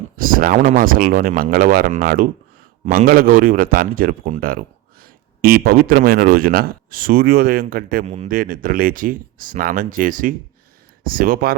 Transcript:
శ్రావణ మాసంలోని మంగళవారం నాడు మంగళగౌరి వ్రతాన్ని జరుపుకుంటారు. ఈ పవిత్రమైన రోజున సూర్యోదయం కంటే ముందే నిద్రలేచి స్నానం చేసి.